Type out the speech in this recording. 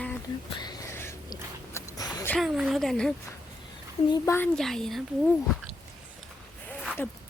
นะครับ ช่างมาแล้วกันครับ อันนี้บ้านใหญ่นะครับอู้ แต่